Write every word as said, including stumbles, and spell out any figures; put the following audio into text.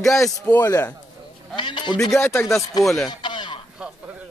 Убегай с поля. Убегай тогда с поля.